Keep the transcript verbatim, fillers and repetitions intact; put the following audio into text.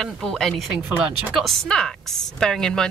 Haven't bought anything for lunch. I've got snacks, bearing in mind